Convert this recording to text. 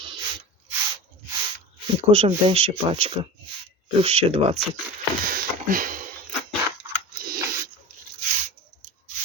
І кожен день ще пачка. Плюс ще 20.